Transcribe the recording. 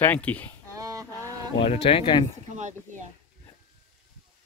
Tanky. Water tank and To come over here.